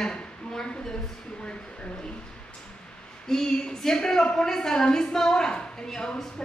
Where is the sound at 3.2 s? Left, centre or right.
Centre.